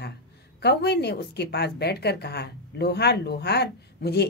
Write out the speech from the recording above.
कौवे ने उसके पास बैठकर कहा, लोहार लोहार, मुझे।